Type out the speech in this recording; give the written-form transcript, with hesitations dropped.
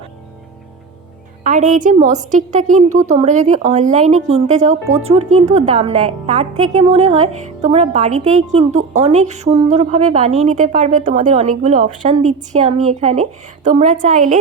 আর এই যে মস্টিকটা কিন্তু তোমরা যদি অনলাইনে কিনতে যাও প্রচুর কিন্তু দাম নেয়, তার থেকে মনে হয় তোমরা বাড়িতেই কিন্তু অনেক সুন্দরভাবে বানিয়ে নিতে পারবে। তোমাদের অনেকগুলো অপশান দিচ্ছি আমি এখানে, তোমরা চাইলে।